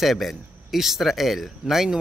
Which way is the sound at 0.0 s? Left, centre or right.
Centre.